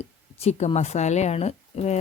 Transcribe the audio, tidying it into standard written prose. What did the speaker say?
Chicken മസാലയാണ്.